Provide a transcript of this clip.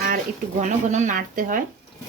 আর একটু ঘন ঘন নাড়তে হয়।